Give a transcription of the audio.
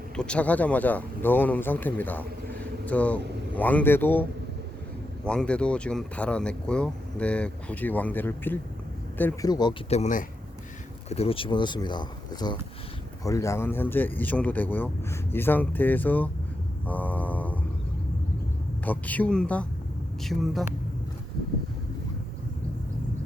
도착하자마자 넣어 놓은 상태입니다. 저 왕대도 지금 달아냈고요. 근데 굳이 왕대를 뗄 필요가 없기 때문에 그대로 집어넣습니다. 그래서 벌량은 현재 이 정도 되고요. 이 상태에서 더 키운다? 키운다?